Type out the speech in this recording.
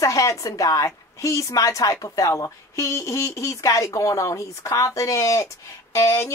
A handsome guy. He's my type of fella. He's got it going on. He's confident, and